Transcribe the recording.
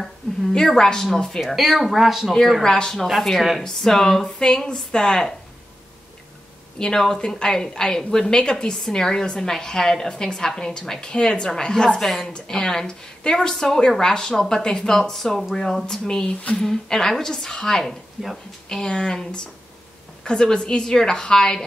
Irrational fear. Irrational fear. Irrational fear. So things that, you know, I would make up these scenarios in my head of things happening to my kids or my husband, and they were so irrational, but they felt so real to me. And I would just hide. Yep. And because it was easier to hide.